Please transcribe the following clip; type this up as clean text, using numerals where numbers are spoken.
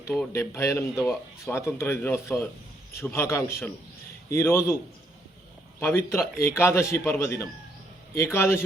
78వ స్వాతంత్ర దినోత్సవ శుభాకాంక్షలు. ఈరోజు పవిత్ర ఏకాదశి పర్వదినం. ఏకాదశి.